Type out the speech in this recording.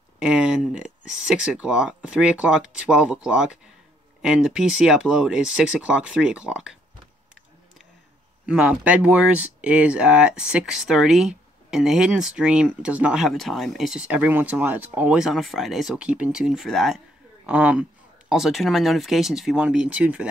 And 6 o'clock, 3 o'clock, 12 o'clock, and the PC upload is 6 o'clock, 3 o'clock. My Bed Wars is at 6:30, and the hidden stream does not have a time. It's just every once in a while. It's always on a Friday, so keep in tune for that. Also, turn on my notifications if you want to be in tune for that.